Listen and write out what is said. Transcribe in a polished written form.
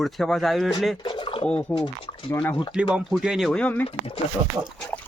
જોરથી અવાજ આવ્યો એટલે ઓહો, જોના હુટલી બોમ્બ ફૂટ્યો ને એવું મમ્મી.